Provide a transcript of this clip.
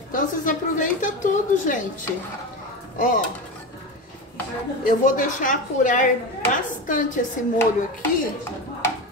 Então, vocês aproveitam tudo, gente. Ó, eu vou deixar apurar bastante esse molho aqui.